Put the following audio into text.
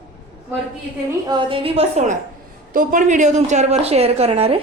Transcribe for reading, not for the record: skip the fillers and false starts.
वरती इथे मी देवी बसवणार, तो पण व्हिडिओ तुमच्याबरोबर शेअर करणार आहे.